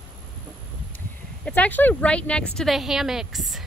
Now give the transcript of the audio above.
It's actually right next to the hammocks.